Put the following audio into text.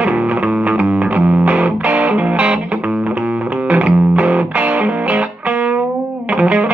(no speech)